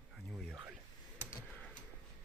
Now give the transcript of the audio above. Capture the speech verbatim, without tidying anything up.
Они уехали.